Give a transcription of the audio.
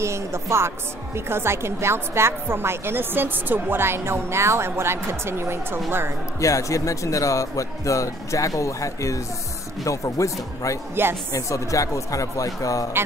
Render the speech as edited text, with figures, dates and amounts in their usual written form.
The fox, because I can bounce back from my innocence to what I know now and what I'm continuing to learn. Yeah, she had mentioned that what the jackal is known for wisdom, right? Yes. And so the jackal is kind of like... And